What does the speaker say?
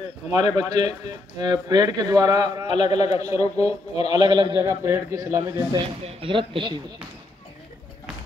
हमारे बच्चे परेड के द्वारा अलग अलग अफसरों को और अलग अलग जगह परेड की सलामी देते हैं। हजरत तशरीफ।